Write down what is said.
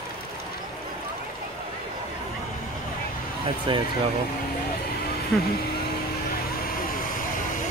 I'd say it's level.